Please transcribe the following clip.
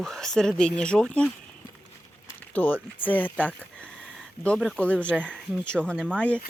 Середині жовтня, то це так добре, коли вже нічого немає.